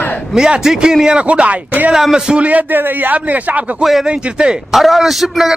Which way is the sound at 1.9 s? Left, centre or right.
Centre.